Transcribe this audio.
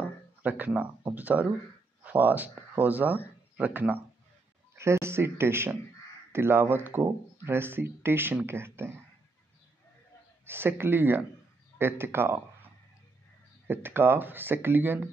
रखना। Observe fast, रोज़ा रखना। रेसिटेशन, तिलावत को रेसिटेशन कहते हैं। सेक्लूजन, एतकाफ़। एतकाफ़ सेक्लूजन।